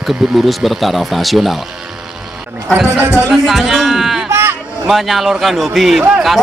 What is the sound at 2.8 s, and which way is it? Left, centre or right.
Speech, right.